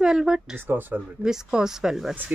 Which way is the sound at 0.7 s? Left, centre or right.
Right.